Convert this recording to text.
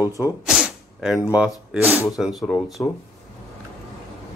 Also and mass airflow sensor also.